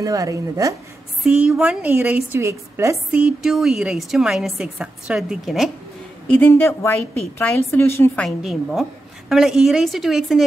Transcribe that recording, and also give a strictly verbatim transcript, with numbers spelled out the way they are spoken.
എന്ന് പറയുന്നത് c one e raise to x plus c two e raise to minus x. ശ്രദ്ധിക്കണേ, ഇതിന്റെ Y P trial solution find ചെയ്യുമ്പോൾ നമ്മൾ E raise to എക്സിന്റെ.